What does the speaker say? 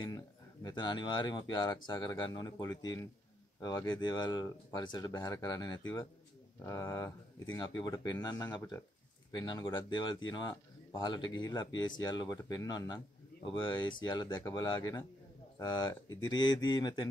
මෙතන අනිවාර්යයෙන්ම අපි ආරක්ෂා කරගන්න ඕනේ පොලිතීන් වගේ දේවල් පරිසරයට බැහැර කරන්නේ නැතිව. ඉතින් අපි ඔබට පෙන්වන්නම්, අපිට පෙන්වන්න ගොඩක් දේවල් තියෙනවා. පහළට ගිහිල්ලා අපි ඒ සියල්ල ඔබට පෙන්වන්නම්. ඔබ ඒ සියල්ල දැක බලාගෙන ඉදිරියේදී මෙතෙන්.